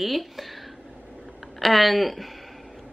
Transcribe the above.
And